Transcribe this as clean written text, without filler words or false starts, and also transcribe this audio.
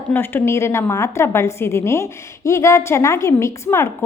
ಅಷ್ಟು ನೀರನ್ನು ಮಾತ್ರ ಬಳಸಿದ್ದೀನಿ. ಈಗ ಚೆನ್ನಾಗಿ ಮಿಕ್ಸ್ ಮಾಡ್ಕೊಂಡು.